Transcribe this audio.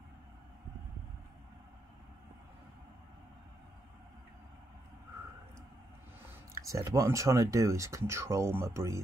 Said what I'm trying to do is control my breathing.